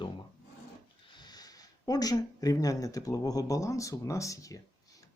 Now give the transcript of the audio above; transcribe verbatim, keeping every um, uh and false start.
Отже, рівняння теплового балансу в нас є.